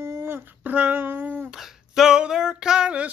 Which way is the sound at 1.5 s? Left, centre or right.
Centre.